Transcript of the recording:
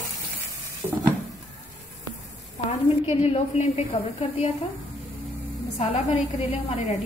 5 minute के लिए low flame पे कवर कर दिया था। मसाला भरे करेले हमारे रेडी।